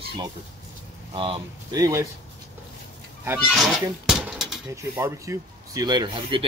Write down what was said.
Smoker. But anyways, happy smoking. Patriot Barbecue. See you later. Have a good day.